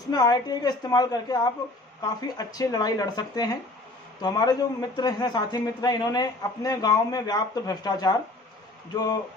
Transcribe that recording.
इसमें आरटीआई का इस्तेमाल करके आप काफ़ी अच्छी लड़ाई लड़ सकते हैं। तो हमारे जो मित्र हैं, साथी मित्र हैं, इन्होंने अपने गांव में व्याप्त भ्रष्टाचार जो